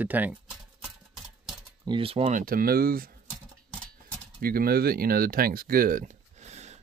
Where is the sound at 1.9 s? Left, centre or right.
Right.